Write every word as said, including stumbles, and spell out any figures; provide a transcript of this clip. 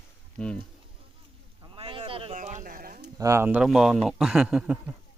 ఉమ్. ఆ, అందరం బాగున్నాం.